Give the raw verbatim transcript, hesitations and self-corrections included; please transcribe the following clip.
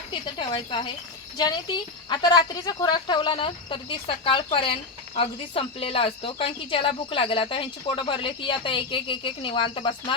तिथं ठेवायचं आहे, ज्याने ती आता रात्रीचा खुराक ठेवला ना तर ती सकाळपर्यंत अगदी संपलेला असतो, कारण की ज्याला भूक लागेल. आता ह्यांची पोटं भरले, ती आता एक एक एक एक निवांत बसणार.